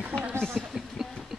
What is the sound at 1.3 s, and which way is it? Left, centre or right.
Train, centre.